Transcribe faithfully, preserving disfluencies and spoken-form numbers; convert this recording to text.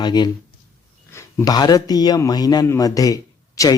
लागेल. भारतीय महिन्यांमध्ये.